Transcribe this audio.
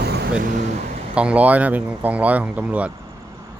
เป็น กองร้อยนะเป็นกองร้อยของตำรวจ